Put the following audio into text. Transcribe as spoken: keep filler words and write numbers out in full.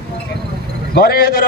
வருகை தரும்.